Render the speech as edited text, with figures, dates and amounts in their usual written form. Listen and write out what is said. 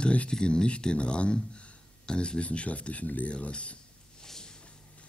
Beeinträchtigen nicht den Rang eines wissenschaftlichen Lehrers.